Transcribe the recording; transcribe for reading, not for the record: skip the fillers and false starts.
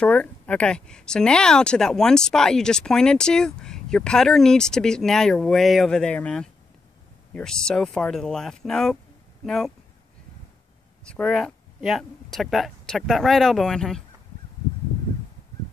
Short. Okay. So now to that one spot you just pointed to, your putter needs to be, now you're way over there, man. You're so far to the left. Nope. Nope. Square up. Yeah. Tuck that right elbow in, honey.